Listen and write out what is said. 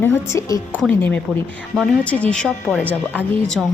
মনে হচ্ছে এক্ষুনি নেমে পড়ি, মনে হচ্ছে ঋষভ পরে যাব, আগে এই।